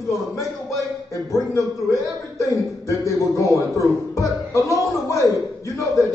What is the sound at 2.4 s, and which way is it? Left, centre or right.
Music, left.